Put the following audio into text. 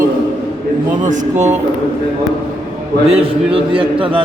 মনস্ক দেশ বিরোধী একটা।